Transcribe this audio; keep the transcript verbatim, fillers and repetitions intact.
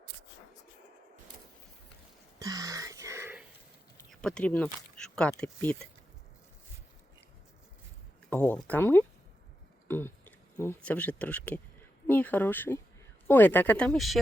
Так. Їх потрібно шукати під голками. Ну, це вже трошки. Ні, хороший. Ой, так, а там іще.